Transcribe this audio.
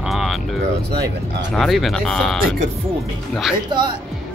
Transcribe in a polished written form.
On, dude. Bro, it's not even on. It's not even on. They thought they could fool me. No. They thought.